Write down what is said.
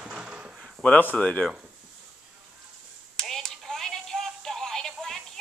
What else do they do? It's kind of tough to hide a.